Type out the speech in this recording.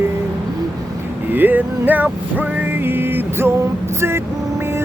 And I pray, don't take me.